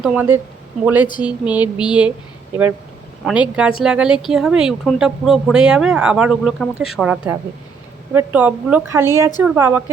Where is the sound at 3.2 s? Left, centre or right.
Centre.